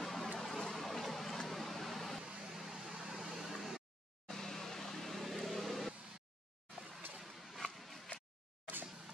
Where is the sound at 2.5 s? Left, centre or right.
Centre.